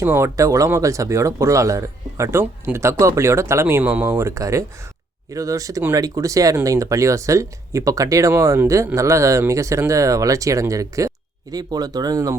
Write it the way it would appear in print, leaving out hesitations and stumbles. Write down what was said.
மாவட்ட உலமாக்கல் சபையோட பொருளாளர் மற்றும் இந்த தக்குவா பள்ளியோட தலைமை இமாமாவும் இருக்கார். 20 வருஷத்துக்கு முன்னாடி குடிசையாக இருந்த இந்த பள்ளிவாசல் இப்போ கட்டிடமாக வந்து நல்லா மிக சிறந்த வளர்ச்சி அடைஞ்சிருக்கு. இதே போல் தொடர்ந்து நம்ம.